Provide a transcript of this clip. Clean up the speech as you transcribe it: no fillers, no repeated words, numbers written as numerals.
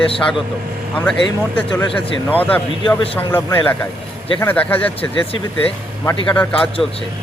স্বাগত। আমরা এই মুহূর্তে চলে এসেছি নওদা বিডিও অফিস সংলগ্ন এলাকায়, যেখানে দেখা যাচ্ছে জেসিবিতে মাটি কাটার কাজ চলছে।